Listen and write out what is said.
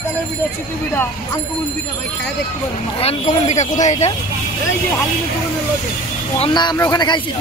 Uncommon পিঠা ভাই, খায়া দেখতে পারেন। আনকমন পিঠা কোথায় এটা? এই যে হালিমের দোকানের লগে। ও, আমরা ওখানে খাইছি।